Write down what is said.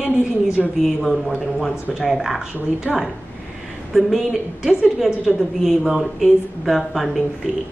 And you can use your VA loan more than once, which I have actually done. The main disadvantage of the VA loan is the funding fee.